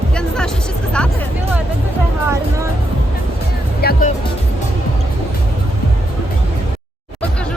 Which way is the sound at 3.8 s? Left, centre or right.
Left.